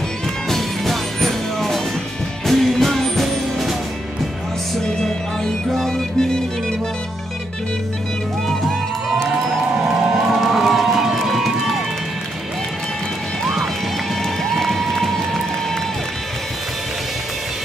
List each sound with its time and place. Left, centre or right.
0.5 s music: centre
5.7 s music: centre
6.1 s music: centre
10.4 s a sound: centre
11.2 s run: centre
14.5 s crowd: centre